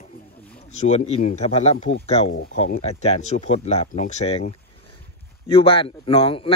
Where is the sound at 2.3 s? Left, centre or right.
Left.